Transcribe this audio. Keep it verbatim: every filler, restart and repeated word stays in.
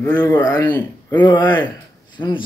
그리고 아니 그리고 아이.